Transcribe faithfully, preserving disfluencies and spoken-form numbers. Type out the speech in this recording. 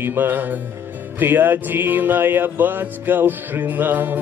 Ты адзіная бацькаўшчына.